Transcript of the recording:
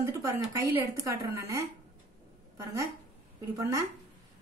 வந்துட்டு பாருங்க, கையில எடுத்து காட்டுறேன் நான். பாருங்க, இப்படி பண்ண.